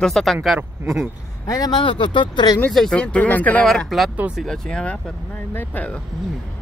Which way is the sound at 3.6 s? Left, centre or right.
Centre.